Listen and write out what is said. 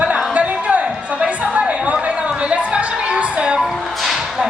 Wala, ang galing nyo eh. Sabay-sabay eh. Okay na okay. Especially you, Steph.